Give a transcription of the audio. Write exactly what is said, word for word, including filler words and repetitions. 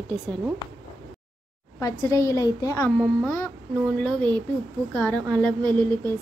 పెట్టేశాను. పచ్చిరొయ్యలు అయితే అమ్మమ్మ నూనెలో వేపి ఉప్పు, కారం, అల్లం వెల్లుల్లి పేస్ట్.